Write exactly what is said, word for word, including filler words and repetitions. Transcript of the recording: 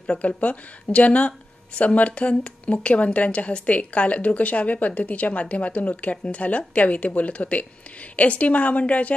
प्रकल्प जन समर्थन मुख्यमंत्र्यांच्या हस्ते काल दृकश्राव्य पद्धतीच्या माध्यमातून उद्घाटन झालं, त्यावेळी ते बोलत होते. एस टी महामंडळाच्या.